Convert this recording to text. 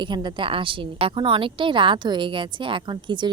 এখানটাতে আসিনি। এখন অনেকটাই রাত হয়ে গেছে, এখন খিচুড়ি।